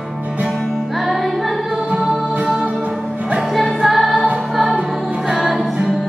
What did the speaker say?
Ngai hmanh u, Pathian zaangfah caan cu.